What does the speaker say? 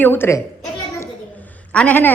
ઉતરે. એટલે જ નથી જતી. આને હે ને.